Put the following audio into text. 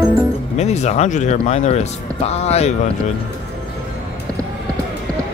Mini's 100 here. Minor is 500.